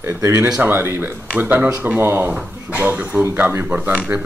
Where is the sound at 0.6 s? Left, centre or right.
Right.